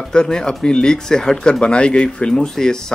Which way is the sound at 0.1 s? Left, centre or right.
Centre.